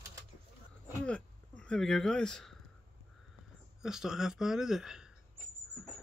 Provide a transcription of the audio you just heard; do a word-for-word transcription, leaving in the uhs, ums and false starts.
Alright, there we go guys. That's not half bad, is it?